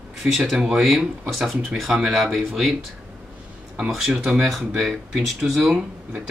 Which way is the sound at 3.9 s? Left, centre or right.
Centre.